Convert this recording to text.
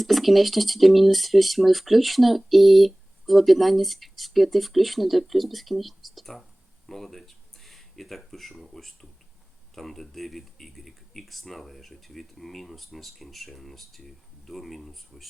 Безкінечності до мінус 8 включно і в об'єднанні з 5 включно до плюс безкінечності. Так, молодець. І так пишемо ось тут. Там, де d від y, x належить від мінус нескінченності до мінус 8.